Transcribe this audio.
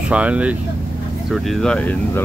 Wahrscheinlich zu dieser Insel.